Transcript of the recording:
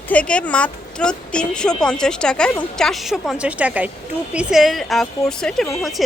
থেকে মাত্র 350 টাকা এবং 450 টাকায় টু পিসের কোর্সেট এবং হচ্ছে।